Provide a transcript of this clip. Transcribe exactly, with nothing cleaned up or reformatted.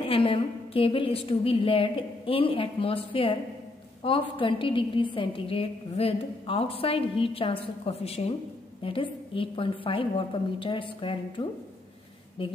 Millimeter cable is to be laid in atmosphere of twenty degree centigrade with outside heat transfer coefficient, that is eight point five watt per meter square into degree.